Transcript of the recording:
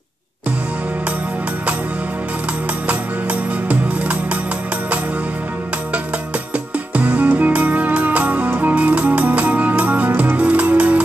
(no speech)